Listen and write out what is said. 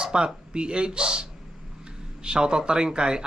Spot PH. Shoutout na rin kay